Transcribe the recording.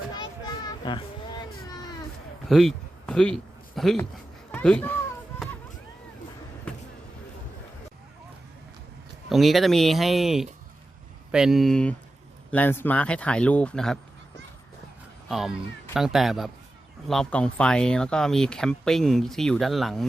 อ่ะ เฮ้ย เฮ้ย เฮ้ย เฮ้ย ตรงนี้ก็จะมีให้เป็น landmark ให้ถ่ายรูปนะครับตั้งแต่แบบรอบกองไฟแล้วก็มีแคมปิ้งที่อยู่ด้านหลัง